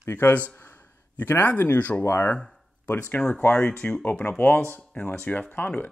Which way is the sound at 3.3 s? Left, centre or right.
Left.